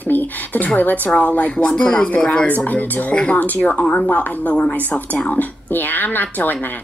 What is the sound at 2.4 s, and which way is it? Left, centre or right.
Speech, left.